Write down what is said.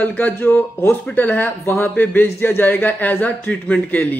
का जो हॉस्पिटल है वहां पे भेज दिया जाएगा as a treatment के लिए।